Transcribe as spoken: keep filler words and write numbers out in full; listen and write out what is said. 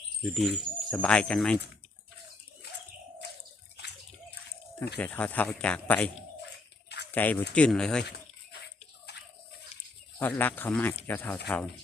อยู่ดีสบายกันไหม ตั้งแต่เทาๆจากไป ใจบ่จื้นเลยเฮ้ย เพราะรักเขามากเจ้าเทาๆ